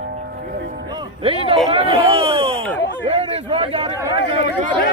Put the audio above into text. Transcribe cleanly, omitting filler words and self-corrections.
There you go. Oh! There it is. I got it. I got it.